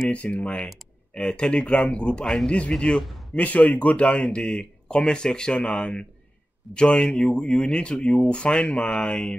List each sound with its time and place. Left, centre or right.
0.1 s a man's voice: left
3.3 s speech: left